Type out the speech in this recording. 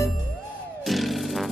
(no speech)